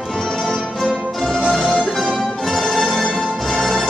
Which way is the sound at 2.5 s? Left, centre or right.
Centre.